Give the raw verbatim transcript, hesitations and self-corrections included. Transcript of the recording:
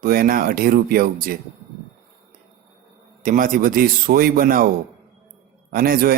તો એના અઢી રૂપિયા ઉપજે. તેમાંથી બધી સોય બનાવો અને જો.